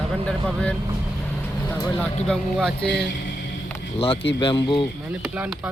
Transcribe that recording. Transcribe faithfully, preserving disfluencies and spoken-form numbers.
Lavender পাবেন, তারপরে lucky bamboo আছে। Lucky bamboo. মানে প্লান্ট।